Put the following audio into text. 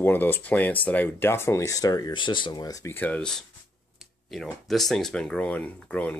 One of those plants that I would definitely start your system with because, you know, this thing's been growing, growing,